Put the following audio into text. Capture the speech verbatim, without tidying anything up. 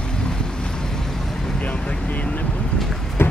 Faut qu'il y ait un paquet.